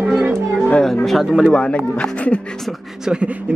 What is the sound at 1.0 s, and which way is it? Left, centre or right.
Speech, centre.